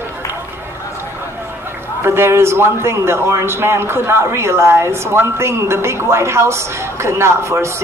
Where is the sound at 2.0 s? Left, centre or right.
Right.